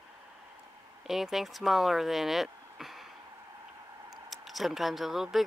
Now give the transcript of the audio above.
Anything smaller than it, sometimes a little bigger.